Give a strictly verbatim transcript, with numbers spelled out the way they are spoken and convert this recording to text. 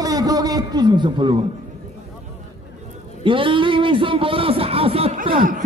Ikkoviga ikki yuz ming so'm puli bor. Ellik ming so'm bolasi Asaddan.